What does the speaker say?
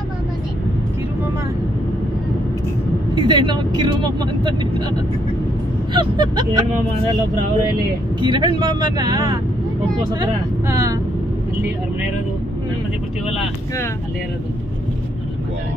ಕಿರುಮಾಮ ಇದೇನೋ ಕಿರುಮಾಮ ಅಂತ. ಕಿರಣ್ ಮಾಮ ಅಂದ್ರೆ ಒಬ್ರು ಅವರೇ ಇಲ್ಲಿ. ಕಿರಣ್ ಮಾಮನ? ಒಪ್ಪೋಸ್ ಹತ್ರ ಅಲ್ಲಿ ಅವ್ರ ಮನೆ ಇರೋದು. ಗಣಪತಿ ಬರ್ತೀವಲ್ಲ, ಅಲ್ಲೇ ಇರೋದು.